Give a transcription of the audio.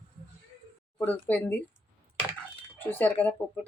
ఉడికిపోయింది చూసారు కదా పప్పు.